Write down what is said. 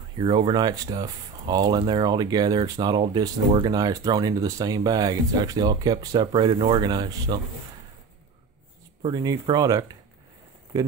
Your overnight stuff all in there, all together. It's not all disorganized, thrown into the same bag. It's actually all kept separated and organized. So it's a pretty neat product. Good.